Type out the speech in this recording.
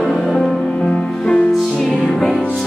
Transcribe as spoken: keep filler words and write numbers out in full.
ชีวิต